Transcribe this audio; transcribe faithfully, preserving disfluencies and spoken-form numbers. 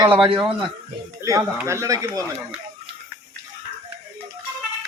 വഴി ഒന്ന്. കല്ലടയ്ക്ക് പോകുന്നത്.